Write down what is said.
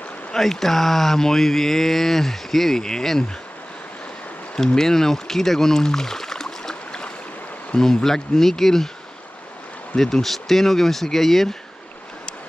Ahí está, muy bien, qué bien. También una mosquita con un black nickel de tungsteno que me saqué ayer.